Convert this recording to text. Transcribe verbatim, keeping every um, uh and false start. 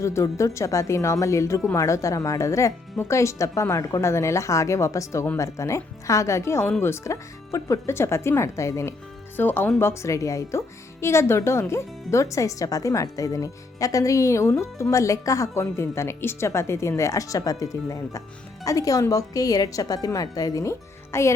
ದೊಡ್ಡ ದೊಡ್ಡ ಚಪಾತಿ ನಾರ್ಮಲ್ ಎಲ್ರಿಗೂ ಮಾಡೋ ಥರ ಮಾಡಿದ್ರೆ ಮುಖ ಇಷ್ಟು ದಪ್ಪ ಮಾಡ್ಕೊಂಡು ಅದನ್ನೆಲ್ಲ ಹಾಗೆ ವಾಪಸ್ ತೊಗೊಂಬರ್ತಾನೆ. ಹಾಗಾಗಿ ಅವನಿಗೋಸ್ಕರ ಪುಟ್ಟ ಪುಟ್ಟ ಚಪಾತಿ ಮಾಡ್ತಾಯಿದ್ದೀನಿ. ಸೊ ಅವ್ನ ಬಾಕ್ಸ್ ರೆಡಿ ಆಯಿತು. ಈಗ ದೊಡ್ಡವನಿಗೆ ದೊಡ್ಡ ಸೈಜ್ ಚಪಾತಿ ಮಾಡ್ತಾಯಿದ್ದೀನಿ. ಯಾಕಂದರೆ ಇವನು ತುಂಬ ಲೆಕ್ಕ ಹಾಕ್ಕೊಂಡು ತಿಂತಾನೆ, ಇಷ್ಟು ಚಪಾತಿ ತಿಂದೆ, ಅಷ್ಟು ಚಪಾತಿ ತಿಂದೆ ಅಂತ. ಅದಕ್ಕೆ ಅವ್ನ ಬಾಕ್ಸ್ಗೆ ಎರಡು ಚಪಾತಿ ಮಾಡ್ತಾಯಿದ್ದೀನಿ. ಆ.